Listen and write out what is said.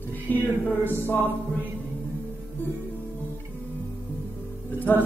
To hear her soft breathing, the touch.